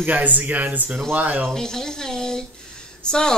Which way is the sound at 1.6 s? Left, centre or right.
Centre.